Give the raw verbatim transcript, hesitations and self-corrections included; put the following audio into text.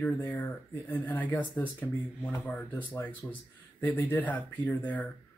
There, and, and I guess this can be one of our dislikes, was they, they did have Peter there.